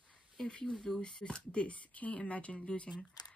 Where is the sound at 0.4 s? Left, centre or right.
Left.